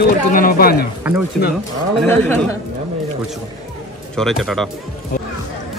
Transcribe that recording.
ചോറ് വെച്ചിട്ടോ.